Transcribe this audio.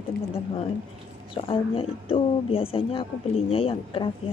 teman-teman. Soalnya itu biasanya aku belinya yang Kraft ya.